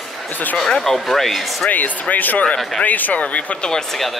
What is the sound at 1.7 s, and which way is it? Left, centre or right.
Speech, left.